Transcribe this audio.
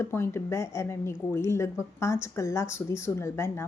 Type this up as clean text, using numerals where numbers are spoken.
.2 એમએમની ગોળી લગભગ 5 કલાક સુધી સોનલબેનના.